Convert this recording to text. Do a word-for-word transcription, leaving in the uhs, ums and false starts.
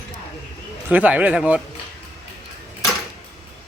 คือใส่ไม่ได้ทางโน้ต